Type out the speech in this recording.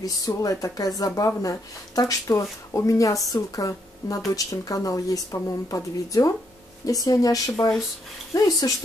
Веселая, такая забавная. Так что у меня ссылка на дочкин канал есть, по-моему, под видео, если я не ошибаюсь. Ну, если что,